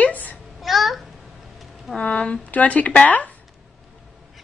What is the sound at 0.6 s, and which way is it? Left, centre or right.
Speech, centre.